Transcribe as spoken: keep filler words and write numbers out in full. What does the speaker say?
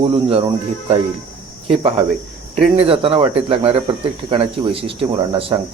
बोलून जाणून घेता येईल हे पाहावे. ट्रेनने जाताना वाटेत लागणाऱ्या प्रत्येक ठिकाणाची वैशिष्ट्ये मुलांना सांगता.